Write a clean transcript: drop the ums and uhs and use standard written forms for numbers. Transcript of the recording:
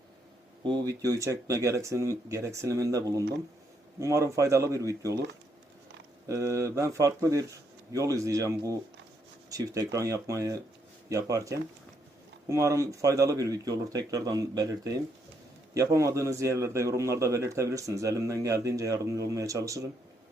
Bu videoyu çekme gereksiniminde bulundum. Umarım faydalı bir video olur. Ben farklı bir yol izleyeceğim bu çift ekran yapmayı yaparken. Umarım faydalı bir video olur. Tekrardan belirteyim. Yapamadığınız yerlerde yorumlarda belirtebilirsiniz. Elimden geldiğince yardımcı olmaya çalışırım.